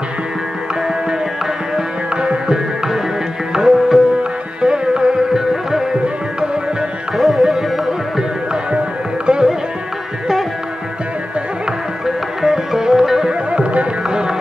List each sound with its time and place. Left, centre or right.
2.2 s music: centre
7.2 s music: centre
9.2 s music: centre
12.4 s music: centre
13.3 s music: right